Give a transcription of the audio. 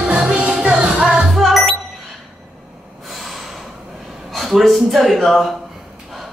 맘이 더 아파. 노래 진짜 길다.